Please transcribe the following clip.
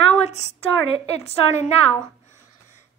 Now it started. It's starting now.